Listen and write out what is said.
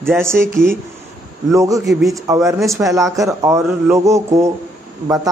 जैसे कि लोगों के बीच अवेयरनेस फैलाकर और लोगों को बता।